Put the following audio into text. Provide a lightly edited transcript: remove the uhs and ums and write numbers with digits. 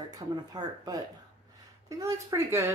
Coming apart, but I think it looks pretty good.